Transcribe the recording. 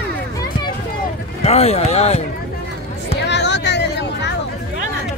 Ay, ay, ay. Lleva dos del morado.